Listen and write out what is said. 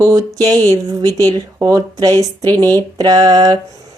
హూత్యైర్వితిర్హోత్రైస్త్రినేత్ర.